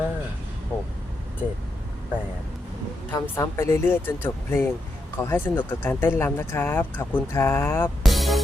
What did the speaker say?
5 6 7 8 ทำซ้ำไปเรื่อยๆ จนจบเพลง ขอให้สนุกกับการเต้นรำนะครับ ขอบคุณครับ